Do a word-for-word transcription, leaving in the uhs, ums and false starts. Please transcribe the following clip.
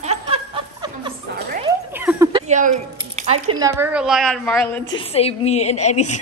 I'm sorry? Yo, I can never rely on Marlon to save me in any